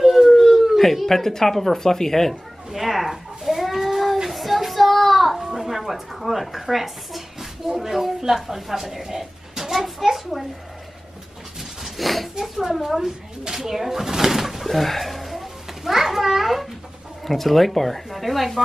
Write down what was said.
Hey, pet the top of her fluffy head. Yeah. Ew, it's so soft. They have what's called a crest. A little fluff on top of their head. What's this one? What's this one, Mom? Right here. What, Mom? It's a Legbar. Another leg bar.